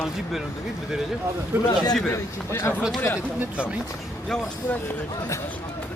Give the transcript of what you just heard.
Birinci bölümdeki bir derece. İkinci bölüm. Tamam. Yavaş buraya.